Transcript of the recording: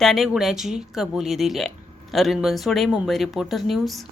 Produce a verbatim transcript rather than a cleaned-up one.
त्याने गुन्ह्याची कबुली दिली आहे. Arvind Bansode, Mumbai reporter news.